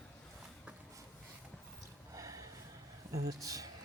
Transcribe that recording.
Evet.